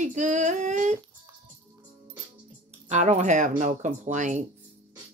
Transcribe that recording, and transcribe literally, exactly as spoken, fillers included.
Good. I don't have no complaints.